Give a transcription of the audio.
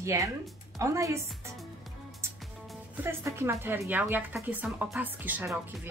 Wiem, ona jest... Tutaj jest taki materiał, jak takie są opaski szerokie,